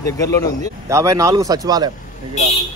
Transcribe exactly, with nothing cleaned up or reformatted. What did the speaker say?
దగ్గరలోనే ఉంది. యాభై నాలుగు సచివాలయం. ఇక్కడ.